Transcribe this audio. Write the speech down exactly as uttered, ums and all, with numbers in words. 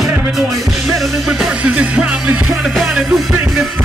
Paranoid, meddling with verses that's rhymeless, trying to find a new thing that's.